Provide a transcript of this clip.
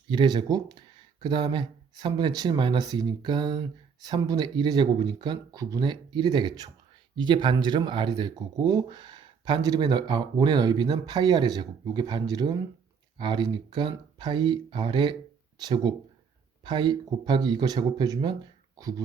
1의 제곱, 그 다음에 3분의 7 마이너스 2니까 3분의 1의 제곱이니까 9분의 1이 되겠죠. 이게 반지름 R이 될 거고 반지름의 원의 넓이는 파이 R의 제곱. 요게 반지름 R이니까 파이 R의 제곱, 파이 곱하기 이거 제곱해주면 9분의